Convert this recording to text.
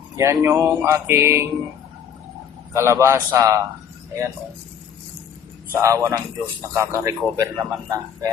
Yan yung aking kalabasa. Ayan oh. Sa awa ng Diyos, nakaka-recover naman na. Kaya